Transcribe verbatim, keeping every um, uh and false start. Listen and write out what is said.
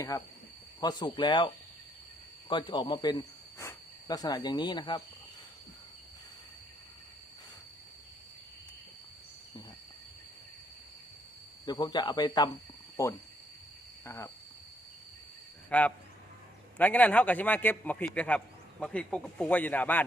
ครับ พอสุกแล้ว ก็จะออกมาเป็น ลักษณะอย่างนี้นะครับ นี่ฮะ เดี๋ยวผมจะเอาไปตำป่น นะครับ ครับ หลังจากนั้นเขาก็สิมาเก็บมะพริกนะครับมะพริกปลูกก็ปลูกไว้อยู่หน้าบ้าน